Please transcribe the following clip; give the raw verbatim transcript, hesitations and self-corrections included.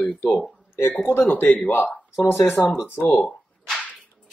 いうと、えー、ここでの定義は、その生産物を